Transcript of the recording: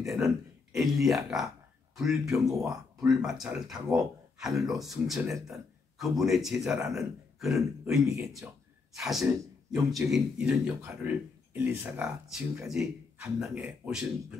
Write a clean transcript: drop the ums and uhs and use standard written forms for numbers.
되는 엘리야가 불병거와 불마차를 타고 하늘로 승천했던 그분의 제자라는 그런 의미겠죠. 사실 영적인 이런 역할을 엘리사가 지금까지 감당해 오신 분.